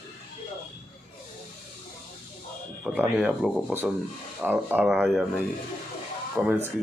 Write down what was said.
पता नहीं आप लोगों को पसंद आ रहा है या नहीं, कमेंट्स की।